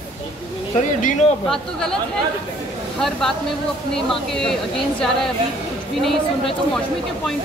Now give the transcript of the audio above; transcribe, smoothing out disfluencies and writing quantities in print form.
Sir ये Dino बात तो गलत है, हर बात में वो अपनी माँ के अगेंस्ट जा रहा है, अभी कुछ भी नहीं सुन रहे। तो मौसमी के पॉइंट।